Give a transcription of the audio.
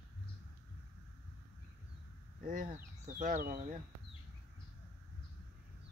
Ya cesaron ya.